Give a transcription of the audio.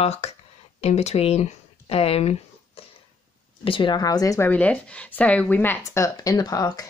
Park in between our houses where we live. So we met up in the park.